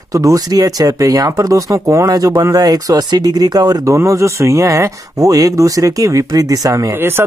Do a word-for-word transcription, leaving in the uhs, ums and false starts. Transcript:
तो दूसरी है छह पे। यहाँ पर दोस्तों कोण है जो बन रहा है एक सौ अस्सी डिग्री का और दोनों जो सुइयां हैं वो एक दूसरे की विपरीत दिशा में है। ऐसा।